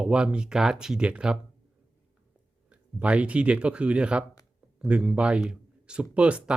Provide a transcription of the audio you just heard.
ว่ามีการ์ดทีเด็ดครับ ใบทีเด็ดก็คือเนี่ยครับ1ใบซูเปอร์สตา